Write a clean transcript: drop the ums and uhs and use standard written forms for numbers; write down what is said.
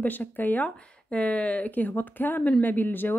باش هكايا كيهبط كامل ما بين الجوانب.